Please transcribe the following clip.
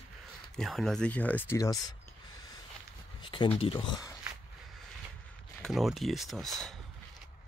Ja, na sicher ist die das. Ich kenne die doch. Genau die ist das.